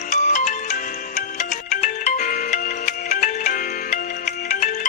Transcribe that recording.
(no speech)